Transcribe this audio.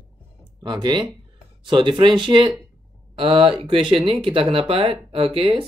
Okay. So differentiate equation ni kita akan dapat, okay.